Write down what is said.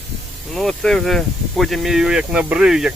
Ну, це вже потім я її як набрию, як.